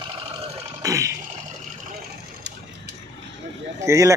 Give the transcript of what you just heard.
KG.